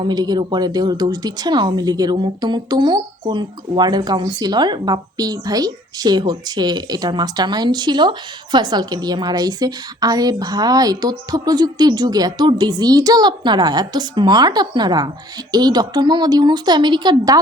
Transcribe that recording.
আওয়ামী লীগের উপরে দোষ দিচ্ছেন, আওয়ামী লীগের অমুক তমুক তমুক কোন ওয়ার্ডের কাউন্সিলর বাপ্পি ভাই, সে হচ্ছে এটার মাস্টারমাইন্ড ছিল, ফয়সালকে দিয়ে মারাইছে। আরে ভাই, তথ্য প্রযুক্তির যুগে এত ডিজিটাল আপনারা, এত স্মার্ট আপনারা, এই ডক্টর মোহাম্মদ ইউনূস তো আমেরিকার।